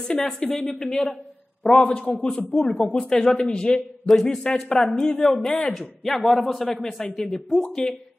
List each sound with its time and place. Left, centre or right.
0.1 s speech: centre
1.6 s a man's voice: left
1.9 s a man's voice: left
2.2 s speech: centre
4.1 s speech: centre
4.6 s speech: centre
7.8 s speech: centre